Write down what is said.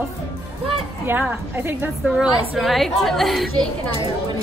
What? Yeah, I think that's the rules, right? Jake and I are winning.